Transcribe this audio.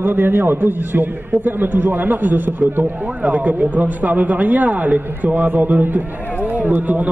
Avant-dernière position, on ferme toujours la marche de ce peloton avec Brooklands Star Bavaria. Les concurrents à bord de le tournant.